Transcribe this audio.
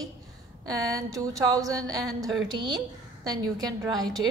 And 2013, then you can write it.